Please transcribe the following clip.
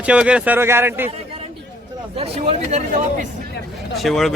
वगैरे सर्व गॅरंटी. जर शिवळ बी जरी वापिस. शेवळ.